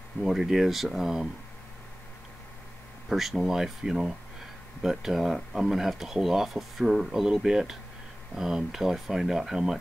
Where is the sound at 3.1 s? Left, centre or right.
Centre.